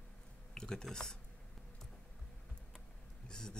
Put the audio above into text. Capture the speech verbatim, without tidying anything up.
Look at this. This is